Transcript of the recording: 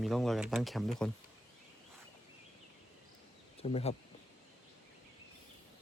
มีร่องรอยการตั้งแคมป์ทุกคน ใช่ไหมครับ